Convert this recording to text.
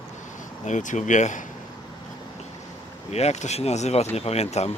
Na YouTubie. Jak to się nazywa, to nie pamiętam.